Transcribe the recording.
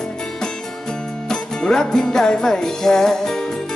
รักเพียงใดไม่แคร์